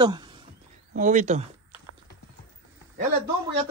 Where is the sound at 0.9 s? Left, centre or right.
Right.